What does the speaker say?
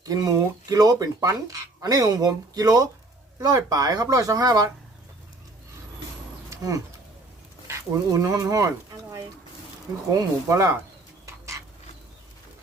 กิ๋นหมูกิโลเป๋นปัน อันนี้ของผมกิโล 100 ป๋ายครับ 125 บาท อุ่นๆ ฮ้อนๆ อร่อย ซี่โครงหมูปลาร้า